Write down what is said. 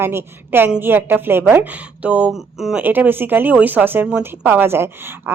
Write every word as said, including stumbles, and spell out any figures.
মানে ট্যাঙ্গি একটা ফ্লেভার। তো এটা বেসিক্যালি ওই সসের মধ্যেই পাওয়া যায়।